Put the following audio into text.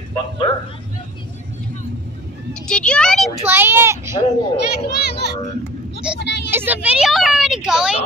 Butler. Did you already play it? Yeah, come on, look. Is the video already going?